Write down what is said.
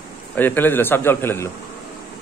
ওই যে ফেলে দিল, সব জল ফেলে দিল।